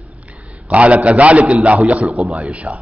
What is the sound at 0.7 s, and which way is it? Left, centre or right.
A man's voice, right.